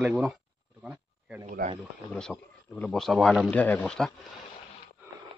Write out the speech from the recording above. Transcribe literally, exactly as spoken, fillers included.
লাগিব ন, সেইটো কাৰণে খেৰ নিবলৈ আহিলোঁ। এইফালে চাওক, এইফালে বস্তা বহাই ল'ম এতিয়া এক বস্তা।